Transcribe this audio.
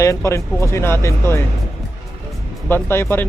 Ayan pa rin po kasi natin to eh. Bantay pa rin.